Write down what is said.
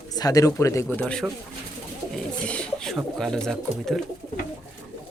ছাদের উপরে দেখবো দর্শক, এই যে সব কালো জাক কবুতর।